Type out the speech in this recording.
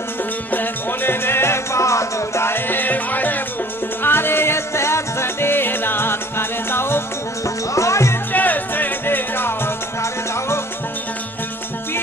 उनने बांध लए मजबूत। अरे इते से डेरा कर दओ कूच। इते से डेरा कर दओ।